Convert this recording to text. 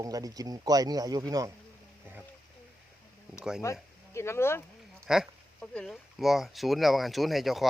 ผมก็ได้กินก้อยเนื้ออยู่พี่น้องนะครับ กินก้อยเนื้อ กินน้ำเลือ ฮะ บ่กินเลย บ่ศูนย์แล้วว่างั้นศูนย์ให้เจ้าของ